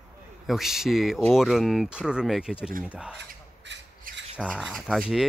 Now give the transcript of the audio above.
역시 5월은 푸르름의 계절입니다. 자, 다시.